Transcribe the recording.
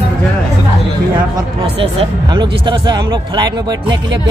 यहाँ पर प्रोसेस है, हम लोग जिस तरह से हम लोग फ्लाइट में बैठने के लिए।